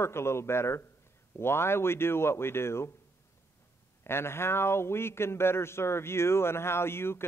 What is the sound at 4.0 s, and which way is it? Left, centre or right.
A man's voice, left.